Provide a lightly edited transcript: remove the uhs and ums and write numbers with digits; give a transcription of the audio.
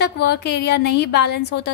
तक work area नहीं balance होता।